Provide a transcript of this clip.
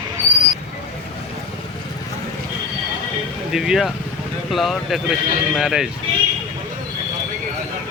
Divya flower decoration marriage.